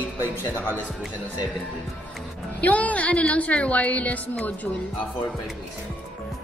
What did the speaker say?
8.5 siya, naka-less po siya ng 7.3. Yung ano lang sir, wireless module. 4.5 po isa.